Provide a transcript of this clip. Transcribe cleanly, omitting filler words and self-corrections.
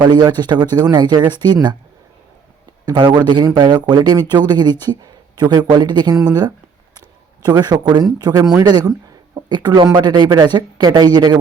পালিয়ে যাওয়ার চেষ্টা করছে। দেখুন এক জায়গায় স্থির না। ভালো করে দেখে নিন পায়রার কোয়ালিটি। আমি চোখ দেখিয়ে দিচ্ছি, চোখের কোয়ালিটি দেখে নিন বন্ধুরা, চোখের শখ করে নিন। চোখের মণিটা দেখুন একটু লম্বাটে টাইপের আছে, ক্যাটাই যেটাকে।